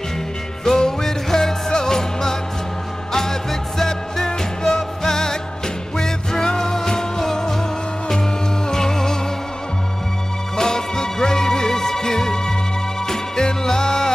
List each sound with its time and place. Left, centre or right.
0.7 s music: centre
8.6 s music: centre
10.5 s music: centre